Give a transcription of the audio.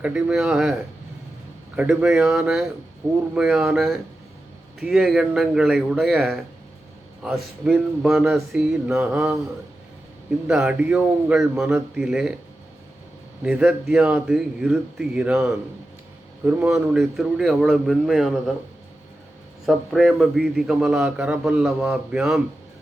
கடுமையான கூர்மையான தீய எண்ணங்களை உடைய அஸ்மின் மனசி நகா இந்த அடியோங்கள் மனத்திலே நிதத்யாது இருத்துகிறான். பெருமானுடைய திருவடி அவ்வளவு மென்மையானதான். சப்ரேம பீதி கமலா கரபல்லவாபியாம்.